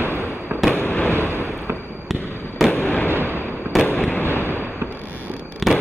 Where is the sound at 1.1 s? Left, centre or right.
Right.